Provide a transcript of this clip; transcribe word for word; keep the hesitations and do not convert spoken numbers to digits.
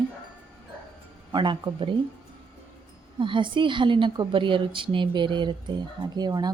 ಒಣ ಕೊಬ್ಬರಿ. ಹಸಿ ಹಾಲಿನ ಕೊಬ್ಬರಿಯ ರುಚಿನೇ ಬೇರೆ ಇರುತ್ತೆ. ಹಾಗೆ ಒಣ.